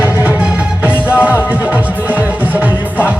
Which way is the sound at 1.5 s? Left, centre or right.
Right.